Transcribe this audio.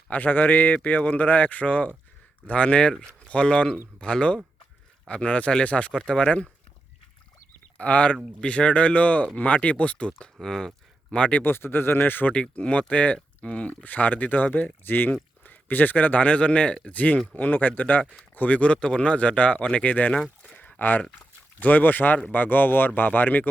আশা করি প্রিয় বন্ধুরা 100 ধানের ফলন ভালো, আপনারা চাইলে চাষ করতে পারেন। আর বিষয়টা হলো মাটি প্রস্তুত। মাটি প্রস্তুতের জন্য সঠিক মতে সার দিতে হবে। জিঙ্ক, বিশেষ করে ধানের জন্যে জিঙ্ক অনুখাদ্যটা খুবই গুরুত্বপূর্ণ, যেটা অনেকেই দেয় না। আর জৈব সার বা গোবর বা ভার্মি।